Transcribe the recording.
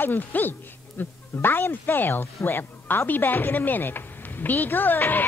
And seek by himself. Well, I'll be back in a minute. Be good.